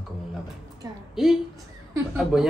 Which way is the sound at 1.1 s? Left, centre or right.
Centre.